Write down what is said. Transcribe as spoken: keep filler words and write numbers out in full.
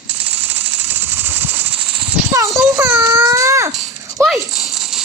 สองตัวหา เฮ้ย